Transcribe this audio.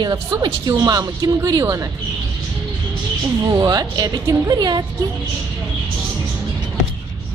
В сумочке у мамы кенгуренок. Вот, это кенгурятки.